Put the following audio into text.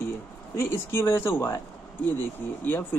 तो ये इसकी वजह से हुआ है। ये देखिए, ये अब।